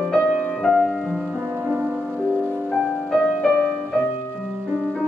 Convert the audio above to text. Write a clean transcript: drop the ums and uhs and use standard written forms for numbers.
(no speech)